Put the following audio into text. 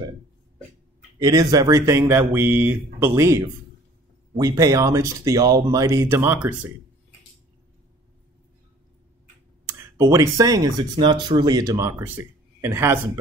It is everything that we believe. We pay homage to the almighty democracy. But what he's saying is it's not truly a democracy and hasn't been.